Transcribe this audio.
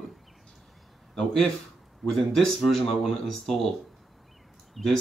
Now, if within this version I want to install this